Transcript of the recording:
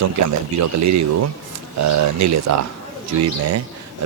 ဆွမ်းကပ်မယ်ပြီးတော့ကလေးတွေကိုနေ့လယ်စာကျွေးမယ်။